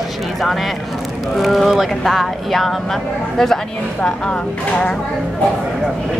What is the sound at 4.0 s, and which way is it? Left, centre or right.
Speech, centre.